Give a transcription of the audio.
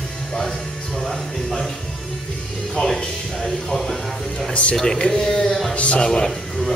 Right. Smell that in like college, Acidic, sour.